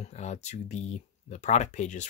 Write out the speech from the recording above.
To the product pages.